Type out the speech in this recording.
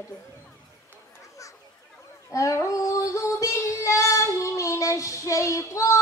أعوذ بالله من الشيطان.